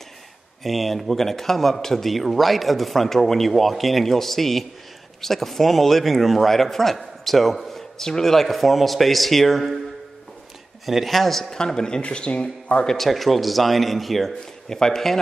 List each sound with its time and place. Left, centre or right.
0.7 s speech: centre
8.0 s speech: centre
10.9 s speech: centre
11.5 s speech: left
12.0 s speech: left
12.8 s speech: centre
13.1 s speech: centre